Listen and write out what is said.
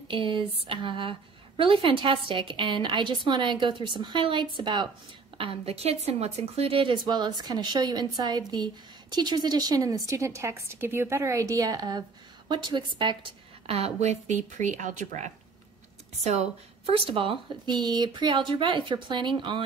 Is really fantastic, and I just want to go through some highlights about the kits and what's included, as well as kind of show you inside the teacher's edition and the student text to give you a better idea of what to expect with the PreAlgebra. So first of all, the PreAlgebra, if you're planning on